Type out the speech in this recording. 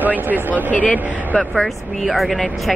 Going to is located, but first we are gonna check